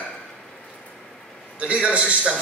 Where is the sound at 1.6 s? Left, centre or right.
Right.